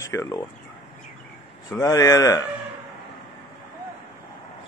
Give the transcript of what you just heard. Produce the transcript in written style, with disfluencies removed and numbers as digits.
Ska det låta. Så där är det.